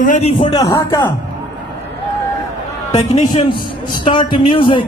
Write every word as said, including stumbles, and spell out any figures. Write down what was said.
Ready for the haka? Technicians, start the music.